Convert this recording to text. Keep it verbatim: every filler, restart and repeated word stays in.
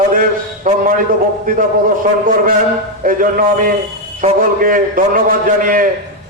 তাদের সম্মানিত বক্তৃতা প্রদর্শন করবেন। এই জন্য আমি সকলকে ধন্যবাদ জানিয়ে।